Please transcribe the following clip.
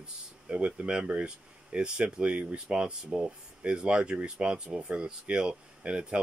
with the members is largely responsible for the skill and intelligence.